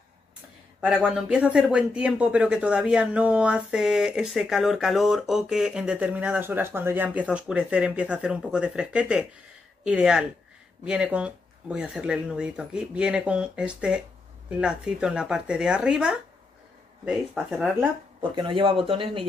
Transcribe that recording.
Para cuando empieza a hacer buen tiempo, pero que todavía no hace ese calor calor, o que en determinadas horas cuando ya empieza a oscurecer empieza a hacer un poco de fresquete, ideal. Viene con, voy a hacerle el nudito aquí, viene con este lacito en la parte de arriba, ¿veis? Para cerrarla, porque no lleva botones ni